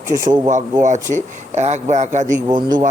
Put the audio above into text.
সৌভাগ্য আছে। এক বা একাধিক বন্ধু।